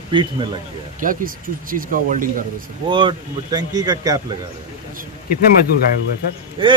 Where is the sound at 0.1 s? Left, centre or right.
Centre.